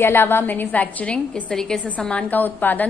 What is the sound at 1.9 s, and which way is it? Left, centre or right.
Speech, left.